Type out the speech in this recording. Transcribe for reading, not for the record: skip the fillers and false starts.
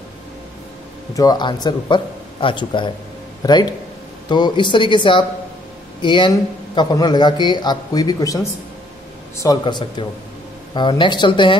जो आंसर ऊपर आ चुका है, राइट। तो इस तरीके से आप an का फॉर्मूला लगा के आप कोई भी क्वेश्चंस सॉल्व कर सकते हो। नेक्स्ट चलते हैं।